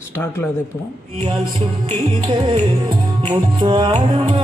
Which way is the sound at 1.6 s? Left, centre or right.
Right.